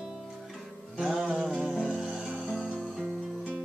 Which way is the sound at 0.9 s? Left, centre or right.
Centre.